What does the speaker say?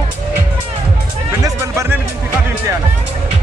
بالنسبة للبرنامج الانتخابي نتاعنا.